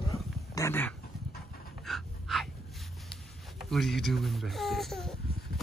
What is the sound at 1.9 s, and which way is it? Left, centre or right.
Dog, centre.